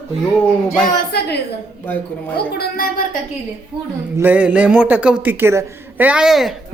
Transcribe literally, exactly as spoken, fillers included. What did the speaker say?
अयो बाय जेव्हा सगळेजण बायकोनं माझ्या उकडून नाही बरं का केले, फोडून. लय लय मोठं कौतिक केलं. ए आहे.